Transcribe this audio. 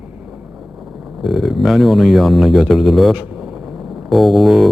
Məni onun yanına gətirdilər. Oğlu.